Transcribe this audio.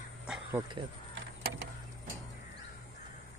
Okay.